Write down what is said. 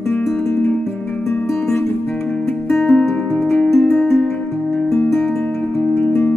(no speech)